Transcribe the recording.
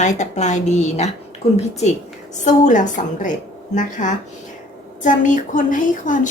ายแต่ปลายดีนะ คุณพิจิกสู้แล้วสำเร็จนะคะ จะมีคนให้ความ